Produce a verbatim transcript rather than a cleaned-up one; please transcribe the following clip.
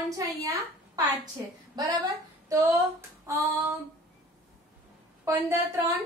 છે, અહીંયા પાંચ છે, બરાબર? તો પંદર ત્રણ.